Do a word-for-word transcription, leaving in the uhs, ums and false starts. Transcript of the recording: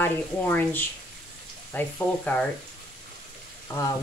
Orange by Folk Art. Uh,